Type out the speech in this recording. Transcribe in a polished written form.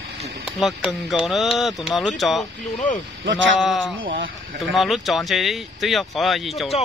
Loj kawg nkaus na, tus no lub tsov, tus no lub tsov ntshe twb yog qhov 80.